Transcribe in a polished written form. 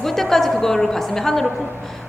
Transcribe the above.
죽을 때까지 그거를 가슴에 한으로.